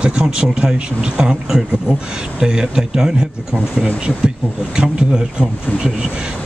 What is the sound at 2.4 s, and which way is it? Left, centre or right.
Speech, centre.